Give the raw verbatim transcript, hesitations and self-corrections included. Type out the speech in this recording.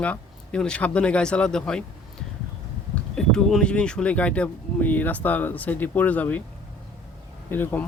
এখানে সাবধানে গাড়ি চালাতে হয়, একটু উনিশ বিশ হলে গাড়িটা রাস্তার সাইডে পড়ে যাবে এরকম।